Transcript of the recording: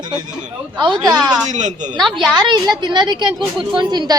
ಹೌದಾ? ಇಲ್ಲ ಅಂತ. ನಾವ್ ಯಾರು ಇಲ್ಲ ತಿನ್ನೋದಕ್ಕೆ ಅನ್ಕೊಂಡ್ ಕುತ್ಕೊಂಡ್ ತಿಂತಾ.